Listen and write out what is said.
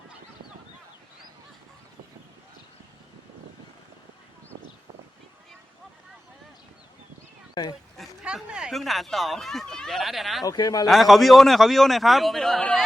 พึ่งฐานสอง เดี๋ยวนะเดี๋ยวนะ โอเคมาเลย ขอวีโอหน่อยขอวีโอหน่อยครับ วิดีโอวิดีโอ